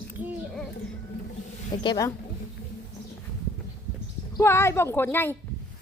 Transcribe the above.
ไปเก็บเอา ว้าย บ้องขนใหญ่